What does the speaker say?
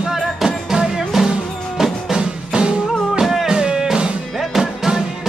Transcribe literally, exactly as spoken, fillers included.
കൂടെ.